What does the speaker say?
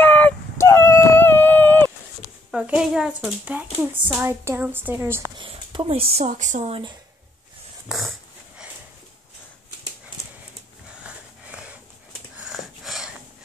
Okay, guys, we're back inside downstairs. Put my socks on.